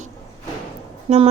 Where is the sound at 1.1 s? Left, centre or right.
Right.